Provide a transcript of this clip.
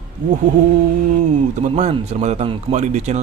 Wuhuhu, teman-teman, selamat datang kembali di channel.